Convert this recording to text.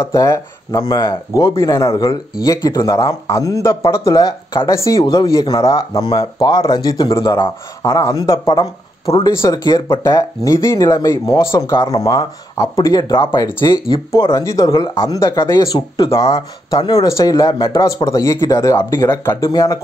படத்தை நம்ம கோபி நாயனார்கள் இயக்கிட்டு இருந்தாராம். அந்த படத்தில் கடைசி உதவி இயக்குனராக நம்ம பா ரஞ்சித்தும் இருந்தாராம். ஆனால் அந்த படம் ப்ரொடியூசருக்கு ஏற்பட்ட நிதி நிலைமை மோசம் காரணமாக அப்படியே டிராப் ஆயிடுச்சு. இப்போ ரஞ்சித் அவர்கள் அந்த கதையை சுட்டு தான் தன்னோட ஸ்டைலில் மெட்ராஸ் படத்தை இயக்கிட்டாரு அப்படிங்கிற கடுமையான